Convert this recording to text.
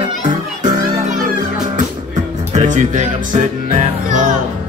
Bet you think I'm sitting at home.